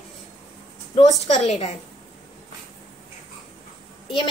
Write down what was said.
Roast कर लेना है। ये।